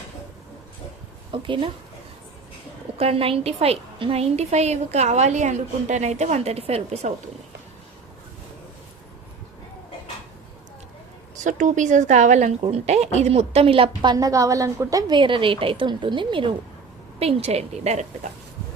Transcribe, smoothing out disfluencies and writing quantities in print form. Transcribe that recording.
ఓకేనా? ఒక 95 కావాలి అనుకుంటేనైతే 135 రూపీస్ అవుతుంది. సో 2 పీసెస్ కావాలనుకుంటే, ఇది మొత్తం ఇలా పన్న కావాలనుకుంటే వేరే రేట్ అయితే ఉంటుంది. మీరు పింక్ చేయండి డైరెక్ట్గా.